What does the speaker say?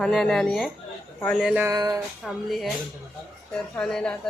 ठाण्याला आली आहे, ठाण्याला थांबली आहे. तर ठाण्याला आता.